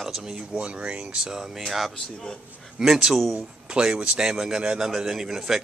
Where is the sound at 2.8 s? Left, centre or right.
Centre.